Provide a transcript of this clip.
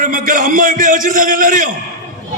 மக்கள் அம்மா எப்படி வச்சிருந்தாங்க எல்லாரையும்.